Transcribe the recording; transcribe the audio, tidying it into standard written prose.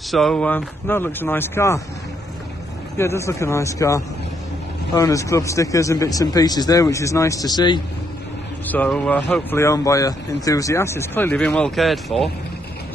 So, no, it looks a nice car. Yeah, it does look a nice car. Owners Club stickers and bits and pieces there, which is nice to see. So hopefully owned by an enthusiast. It's clearly been well cared for.